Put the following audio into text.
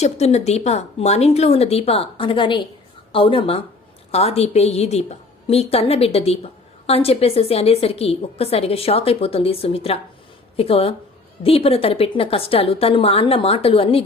చెప్తున్న దీప మనింట్లో ఉన్న దీప అనగానే, అవునమ్మా, ఆ దీపే ఈ దీప, మీ కన్నబిడ్డ దీప అని చెప్పేసేసి అనేసరికి ఒక్కసారిగా షాక్ అయిపోతుంది సుమిత్ర. ఇక దీపను తను పెట్టిన కష్టాలు, తను మా అన్న మాటలు అన్ని.